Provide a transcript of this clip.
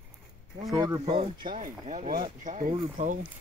Shorter pole? Chain. What? Shorter pole?